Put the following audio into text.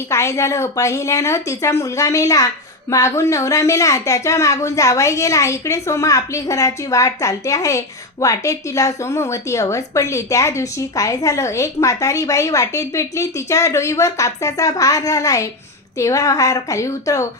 काय झालं? पहिल्यानं तिचा मुलगा मेला, मागून नवरा मेला, त्याच्या मागून जावाई गेला. इकडे सोमा आपली घराची वाट चालते आहे. वाटेत तिला सोमवती अवस पडली. त्या दिवशी काय झालं? एक म्हातारी बाई वाटेत भेटली. तिच्या डोईवर कापसाचा भार झाला आहे. तेव्हा भार खाली उतरव.